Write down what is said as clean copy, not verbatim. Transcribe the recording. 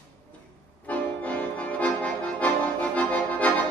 (no speech)